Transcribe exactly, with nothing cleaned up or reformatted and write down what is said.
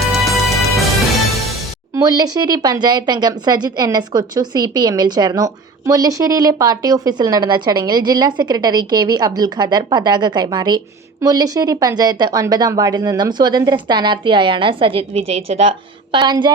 മുല്ലശ്ശേരി പഞ്ചായത്ത് അംഗം Sajith N S കൊച്ചു C P എമ്മിൽ ചേർന്നു. മുല്ലശ്ശേരിയിലെ പാർട്ടി ഓഫീസിൽ നടന്ന ചടങ്ങിൽ ജില്ലാ secretary K V Abdul Khader പതാക കൈമാറി. മുല്ലശ്ശേരി പഞ്ചായത്ത് ഒൻപതാം വാർഡിൽ നിന്നും സ്വതന്ത്ര സ്ഥാനാർത്ഥിയായാണ് സജിത് വിജയിച്ചത്. പഞ്ചായത്ത്.